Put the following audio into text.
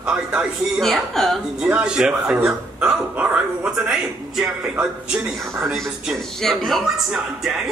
Yeah. Yeah, I do. Jeffrey. Yeah. Oh, all right. Well, what's her name? Jeffy. Jenny. Her name is Jenny. Jimmy. No, it's not, Daddy.